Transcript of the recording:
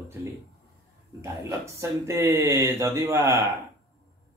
ଥିଲି। ଡାଇଲଗ୍ ସେମିତି ଯଦି ବା।